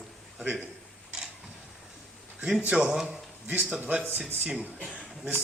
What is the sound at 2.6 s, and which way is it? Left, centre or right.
Speech, centre.